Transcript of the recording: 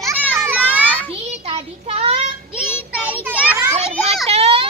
Di Tadika. Di Tadika. Permata.